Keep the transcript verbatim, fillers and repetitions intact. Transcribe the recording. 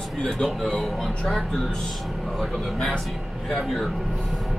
Of you that don't know, on tractors, uh, like on the Massey, you have your